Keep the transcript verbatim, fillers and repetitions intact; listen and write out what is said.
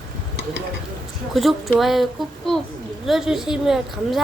구독, 좋아요 꾹꾹 눌러주시면 감사.